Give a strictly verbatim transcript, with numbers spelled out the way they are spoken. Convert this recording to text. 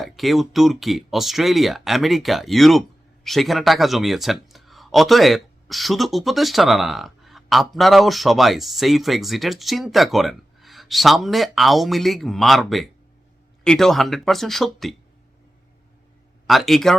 কেউ তুর্কি, Australia, America, Europe, সেখানে টাকা জমিয়েছেন। অতএব শুধু উপদেষ্টারা না, আপনারাও সবাই সেফ এক্সিটের চিন্তা করেন। সামনে আওয়ামী লীগ মারবে, এটাও হান্ড্রেড পার্সেন্ট সত্যি। আর এই কারণে।